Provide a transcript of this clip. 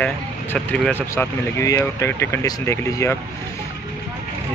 छतरी वगैरह सब साथ में लगी हुई है। और ट्रैक्टर कंडीशन देख लीजिए आप।